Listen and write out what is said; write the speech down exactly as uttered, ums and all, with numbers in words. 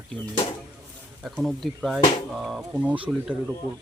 Team নিয়ে। এখন অবধি প্রায় পনেরোশো লিটারের ওপর।